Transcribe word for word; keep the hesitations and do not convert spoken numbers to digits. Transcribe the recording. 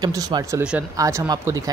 Welcome to smart solution. आज हम आपको दिखाएंगे।